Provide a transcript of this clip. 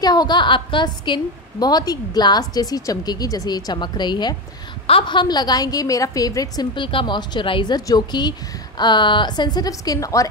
क्या होगा, आपका स्किन बहुत ही ग्लास जैसी चमकेगी, जैसे ये चमक रही है। अब हम लगाएंगे मेरा फेवरेट सिंपल का मॉइस्चराइज़र, जो कि सेंसिटिव स्किन और